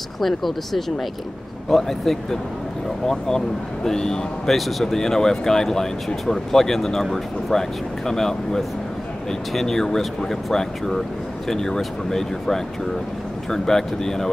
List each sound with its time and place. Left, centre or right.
0.2 s speech: centre
4.6 s speech: centre